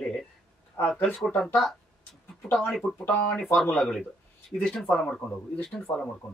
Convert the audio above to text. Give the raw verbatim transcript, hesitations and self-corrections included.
ಕಲಿಸ್ಕೊಟ್ಟಂತ ಪುಟಾಣಿ ಪುಟ್ ಪುಟಾಣಿ ಫಾರ್ಮುಲಾಗಳಿದು. ಇದಿಷ್ಟನ್ನು ಫಾಲೋ ಮಾಡ್ಕೊಂಡು ಹೋಗು, ಇದಿಷ್ಟನ್ನು ಫಾಲೋ ಮಾಡ್ಕೊಂಡು.